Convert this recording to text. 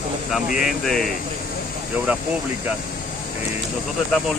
También de Obras Públicas. Nosotros estamos